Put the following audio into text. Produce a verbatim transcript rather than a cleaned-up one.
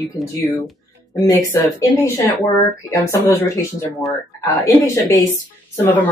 You can do a mix of inpatient work. Um, some of those rotations are more uh, inpatient based. Some of them are